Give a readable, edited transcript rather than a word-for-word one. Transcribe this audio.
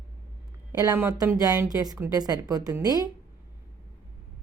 ఇలా మొత్తం జాయింట్ చేసుకుంటే సరిపోతుంది.